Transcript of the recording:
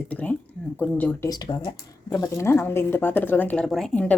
சேர்த்துக்கிறேன், கொஞ்சம் ஒரு டேஸ்ட்டுக்காக. அப்புறம் பார்த்திங்கன்னா நான் வந்து இந்த பாத்திரத்தில் தான் கிளற போகிறேன். என்கிட்ட.